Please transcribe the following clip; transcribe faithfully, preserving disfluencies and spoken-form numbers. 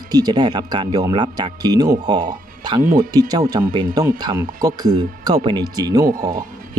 ที่จะได้รับการยอมรับจากจีโน่ฮอทั้งหมดที่เจ้าจำเป็นต้องทำก็คือเข้าไปในจีโน่ฮอ